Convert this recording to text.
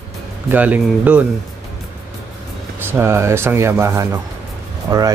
Galing dun sa isang Yamaha, no. Alright.